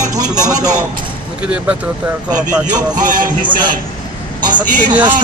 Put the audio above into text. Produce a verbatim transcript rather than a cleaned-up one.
Tudom, hogy a, idén betörte a kalapáccsal az oltókövet. Hát egy ilyen.